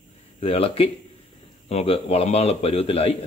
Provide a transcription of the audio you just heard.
ഇത് ഇളക്കി നമുക്ക് വിളമ്പാനുള്ള പരുവത്തിലായി.